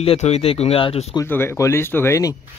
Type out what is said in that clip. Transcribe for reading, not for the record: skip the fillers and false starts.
थोड़ी देर, क्योंकि आज स्कूल तो गए, कॉलेज तो गए नहीं।